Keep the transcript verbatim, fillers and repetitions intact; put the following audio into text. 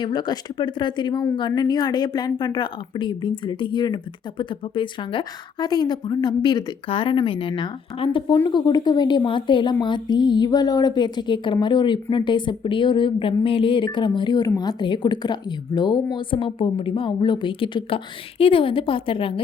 எவ்வளோ கஷ்டப்படுத்துகிறா தெரியுமா, உங்கள் அண்ணனையும் அடைய பிளான் பண்ணுறா அப்படி இப்படின்னு சொல்லிட்டு ஹீரோயினை பற்றி தப்பு தப்பாக பேசுகிறாங்க. அதை இந்த பொண்ணு நம்பிடுது. காரணம் என்னென்னா, அந்த பொண்ணுக்கு கொடுக்க வேண்டிய மாத்திரையெல்லாம் மாற்றி இவளோட பேச்சை கேட்குற மாதிரி ஒரு ஹிப்னோடைஸ் அப்படியே ஒரு பிரம்மையிலேயே இருக்கிற மாதிரி ஒரு மாத்திரையை கொடுக்குறா. எவ்வளோ மோசமாக போக முடியுமோ அவ்வளோ போய்கிட்டு இருக்கா. இதை வந்து பார்த்துடுறாங்க.